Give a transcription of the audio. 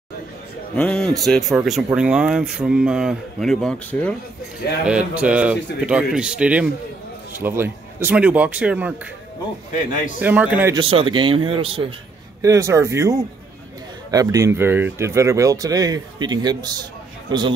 Well, it's Ed Ferguson reporting live from my new box here at Pittodrie Stadium. It's lovely. This is my new box here, Mark. Oh, hey, nice. Yeah, Mark and I just saw the game here, so here's our view. Aberdeen did very well today, beating Hibs. It was a